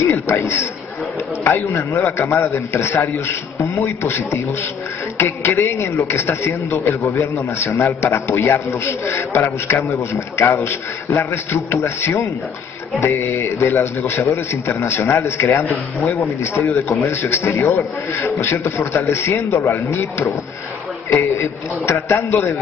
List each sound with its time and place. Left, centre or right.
0.0 s a man's voice: left